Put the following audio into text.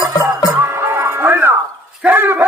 అయినా.